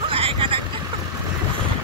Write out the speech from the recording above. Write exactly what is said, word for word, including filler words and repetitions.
Ekana.